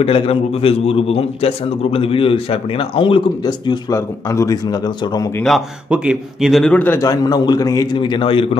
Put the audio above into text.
Telegram group, Facebook குரூப்புக்கும் just அந்த குரூப்பில் இந்த வீடியோ ஷேர் பண்ணிங்கன்னா அவங்களுக்கும் ஜஸ்ட் யூஸ்ஃபுல்லாக இருக்கும். அந்த ஒரு ரீசனுக்காக தான் சொல்கிறோம். ஓகேங்களா? ஓகே, இந்த நிறுவனத்தில் ஜாயின் பண்ணால் உங்களுக்கான ஏஜ் லிமிட் என்னவா இருக்கணும்?